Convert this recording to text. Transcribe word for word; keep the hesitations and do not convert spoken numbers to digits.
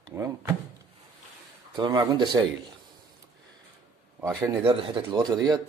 تمام. طبعا المعجون ده سايل، وعشان ندار الحتت الواطيه ديت.